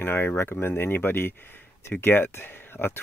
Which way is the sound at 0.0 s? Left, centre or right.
Left.